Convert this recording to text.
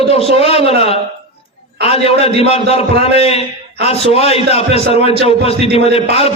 तो सोहळा म्हणा, आज एवढ्या दिमाखदारपणाने हा सोहळा इथं आपल्या सर्वांच्या उपस्थितीमध्ये पार.